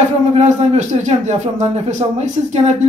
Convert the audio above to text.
Diyaframı birazdan göstereceğim, diyaframdan nefes almayı. Siz gene